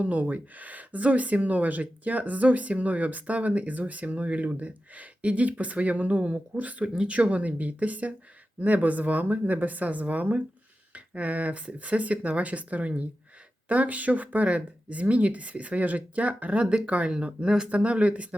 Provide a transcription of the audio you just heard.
Новой. Зовсім нове життя, зовсім нові обставини і зовсім нові люди. Ідіть по своєму новому курсу, нічого не бійтеся, небо з вами, небеса з вами, всесвіт на вашій стороні. Так що вперед, змінюйте своє життя радикально, не останавливайтесь на